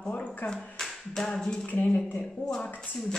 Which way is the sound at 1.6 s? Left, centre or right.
Left.